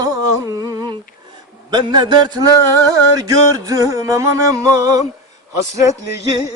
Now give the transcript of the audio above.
Ben ne dertler gördüm eman eman, hasretliği.